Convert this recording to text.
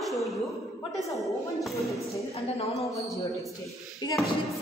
Show you what is a woven geotextile and a non-woven geotextile. You can